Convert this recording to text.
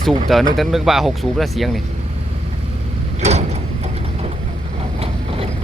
สูบแต่นึกว่าหกสูบแล้วเสียงนี่